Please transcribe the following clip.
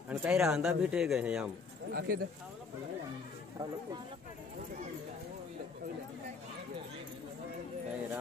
अन कई रा आंदा भेटे गए हैं हम। आखे दे।